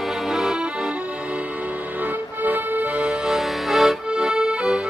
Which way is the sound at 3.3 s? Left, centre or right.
Centre.